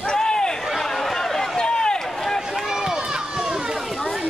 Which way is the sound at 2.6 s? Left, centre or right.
Centre.